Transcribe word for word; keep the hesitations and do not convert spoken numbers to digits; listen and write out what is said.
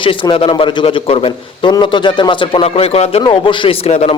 স্ক্রিনে দেওয়া নাম্বারে যোগাযোগ করবেন। তো উন্নত জাতের মাছের পোনা ক্রয় করার জন্য অবশ্যই স্ক্রিনে দেওয়া।